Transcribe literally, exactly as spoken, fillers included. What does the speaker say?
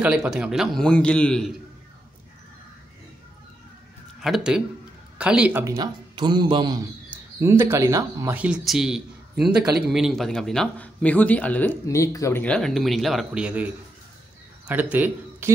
கலை பார்த்தீங்க அப்படின்னா மூங்கில். அடுத்து களி அப்படின்னா துன்பம். இந்த களினா மகிழ்ச்சி. இந்த களிக்கு மீனிங் பார்த்தீங்க அப்படின்னா மிகுதி அல்லது நீக்கு அப்படிங்கிற ரெண்டு மீனிங்கில் வரக்கூடியது. அடுத்து.